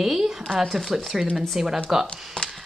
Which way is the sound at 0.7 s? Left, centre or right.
Centre.